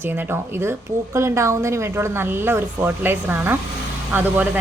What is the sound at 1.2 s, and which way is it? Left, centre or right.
Speech, right.